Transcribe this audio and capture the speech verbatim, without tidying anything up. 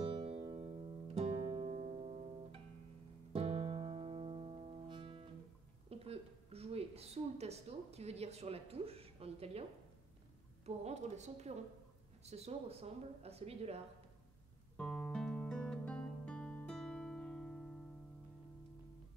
On peut jouer sul tasto, qui veut dire sur la touche en italien, pour rendre le son plus rond. Ce son ressemble à celui de la harpe.